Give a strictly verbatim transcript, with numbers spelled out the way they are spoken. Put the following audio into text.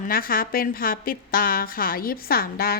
นะคะ เป็นพระปิดตาค่ะยี่สิบสามด้าน